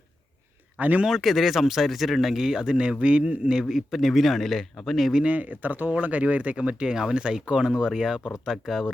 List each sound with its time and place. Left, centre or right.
0.8 s speech: right
1.0 s speech: centre; by 3.5 s right
3.5 s speech: centre
3.9 s a man's voice: centre
5.2 s speech: right
6.9 s speech: centre